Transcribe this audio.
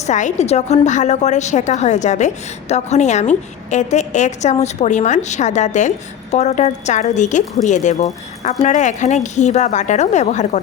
Side যখন ভালো করে সেকা হয়ে যাবে তখনই আমি এতে 1 চামচ পরিমাণ সাদা তেল পরোটার চারোদিকে ঘুরিয়ে দেব। আপনারা এখানে ঘি বা বাটারও ব্যবহার করতে।